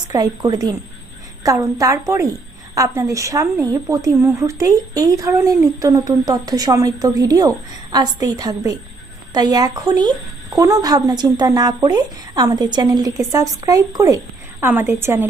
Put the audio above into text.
Subscribe করে দিন, কারণ তারপরেই আপনাদের সামনে প্রতি মুহূর্তেই এই ধরনের নিত্য নতুন তথ্য সমৃদ্ধ ভিডিও আসতেই থাকবে। তাই এখনই কোনো ভাবনা চিন্তা না করে আমাদের চ্যানেলটিকে সাবস্ক্রাইব করে আমাদের চ্যানেল।